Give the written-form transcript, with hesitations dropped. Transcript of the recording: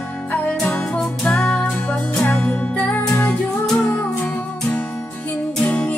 Alam mo ba, pag naging tayo, hindi.